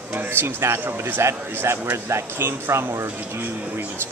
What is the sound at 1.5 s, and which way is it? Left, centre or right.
Speech, right.